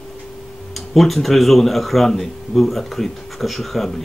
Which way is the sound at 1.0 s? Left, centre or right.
Centre.